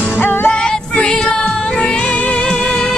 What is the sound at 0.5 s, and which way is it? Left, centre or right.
Music, centre.